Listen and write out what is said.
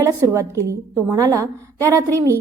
सुरुवात केली. तो म्हणाला, त्या रात्री मी.